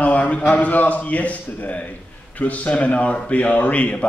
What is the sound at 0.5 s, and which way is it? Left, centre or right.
A man's voice, left.